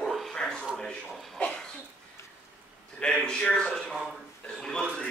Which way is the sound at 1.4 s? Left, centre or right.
Centre.